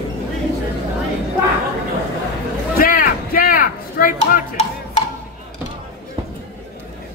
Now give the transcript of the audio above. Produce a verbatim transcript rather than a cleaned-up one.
Jab, jab, straight punches.